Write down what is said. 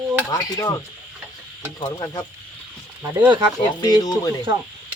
มาพี่น้อง กินของน้ำกันครับ มาเด้อครับ สอง FC เมนูมื้อนี้ ทุกๆช่อง